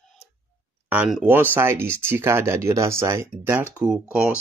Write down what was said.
and one side is thicker than the other side, that could cause